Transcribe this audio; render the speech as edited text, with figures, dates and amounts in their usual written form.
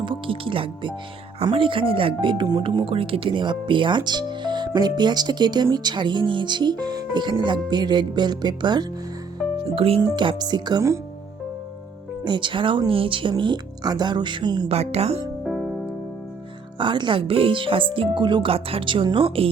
কী কী লাগবে। আমার এখানে লাগবে ডুমো ডুমো করে কেটে নেওয়া পেঁয়াজ, মানে পেঁয়াজটা কেটে আমি ছাড়িয়ে নিয়েছি। এখানে লাগবে red bell pepper, green capsicum, এছাড়াও নিয়েছি আমি আদা রসুন বাটা, আর লাগবে এই শাসলিকগুলো গাঁথার জন্য এই।